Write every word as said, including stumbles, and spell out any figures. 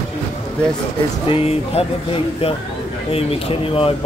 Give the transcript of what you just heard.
This is the Peppa Pig the McKinney Ride.